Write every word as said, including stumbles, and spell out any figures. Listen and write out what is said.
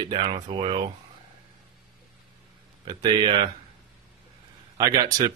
Down with oil. But they, uh, I got to